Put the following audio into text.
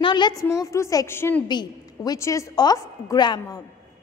Now let's move to section B, which is of grammar.